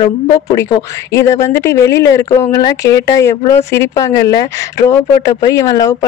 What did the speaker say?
ரொம்ப பிடிக்கும். இதை வந்துட்டு வெளியில் இருக்கவங்கலாம் கேட்டால் எவ்வளோ சிரிப்பாங்கல்ல, ரோபோட்டை போய் இவன் லவ்.